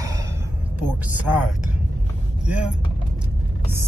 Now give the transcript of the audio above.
Pork salad. Yeah.